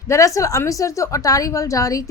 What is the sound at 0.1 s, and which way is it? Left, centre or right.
A woman's voice, left.